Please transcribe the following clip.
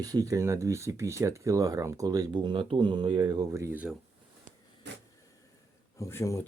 Смеситель на 250 кг. Колись був на тонну, але я його врізав. В общем, от.